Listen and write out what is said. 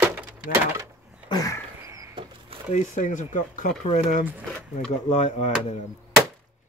Now, these things have got copper in them and they've got light iron in them.